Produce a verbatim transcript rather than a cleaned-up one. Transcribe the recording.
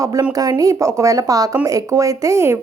Problem కానీ ఒకవేళ పాకం ఎక్కువైతే.